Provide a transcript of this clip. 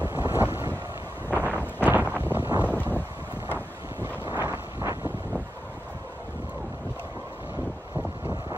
(no speech)